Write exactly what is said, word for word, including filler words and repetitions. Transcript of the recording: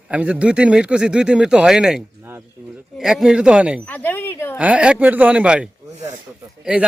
আমি যে দুই তিন মিনিট করছি, দুই তিন মিনিট তো হয় নাই, এক মিনিট তো হয় নাই। আধা মিনিট। হ্যাঁ, এক মিনিট তো হয়নি ভাই। এই।